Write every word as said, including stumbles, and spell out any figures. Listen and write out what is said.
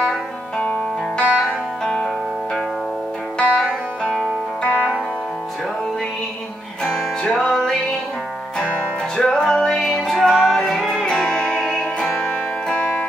Jolene, Jolene, Jolene, Jolene.